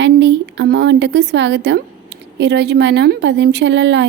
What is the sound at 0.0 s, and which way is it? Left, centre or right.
A woman's voice, right.